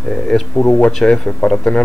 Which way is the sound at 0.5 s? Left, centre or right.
Left.